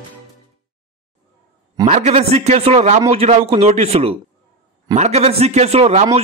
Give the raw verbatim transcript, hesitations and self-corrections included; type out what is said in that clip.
మార్గదర్శి కేసులో రామోజీరావుకు నోటీసులు. మార్గదర్శి కేసులో రామోజీ.